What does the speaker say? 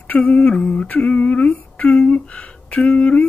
Do, do, do, do, do.